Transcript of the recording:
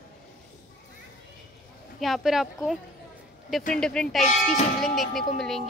यहाँ पर आपको different different types की शिवलिंग देखने को मिलेंगी।